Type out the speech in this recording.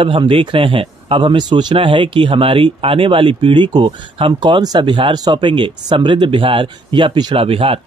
हम देख रहे हैं। अब हमें सोचना है कि हमारी आने वाली पीढ़ी को हम कौन सा बिहार सौंपेंगे, समृद्ध बिहार या पिछड़ा बिहार।